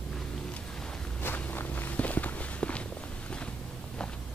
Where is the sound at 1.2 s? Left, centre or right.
Left.